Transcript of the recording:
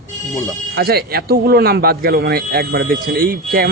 মোল্লা। আচ্ছা, এতগুলো নাম বাদ গেল, মানে একবারে দেখছেন এই।